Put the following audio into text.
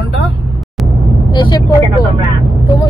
এসে পড়বো। তোমার।